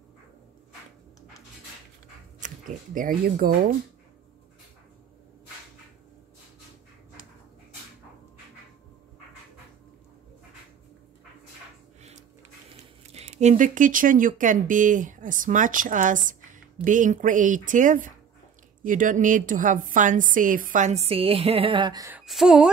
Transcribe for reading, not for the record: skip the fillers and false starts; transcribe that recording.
Okay, there you go. In the kitchen, you can be as much as being creative. You don't need to have fancy, fancy food.